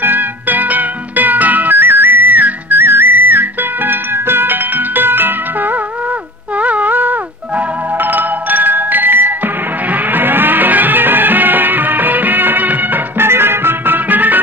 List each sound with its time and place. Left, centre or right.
0.0 s music: right
6.5 s music: right
13.2 s music: right